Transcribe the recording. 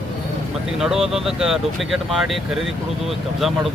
ಮತ್ತು ಈಗ ನಡು ಒಂದೊಂದು ಡೂಪ್ಲಿಕೇಟ್ ಮಾಡಿ ಖರೀದಿ ಕೊಡೋದು, ಕಬ್ಜಾ ಮಾಡೋದು.